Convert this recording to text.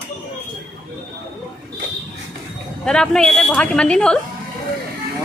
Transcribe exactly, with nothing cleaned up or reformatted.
দাদা, আপোনাৰ ইয়াতে বহা কিমান দিন হ'ল?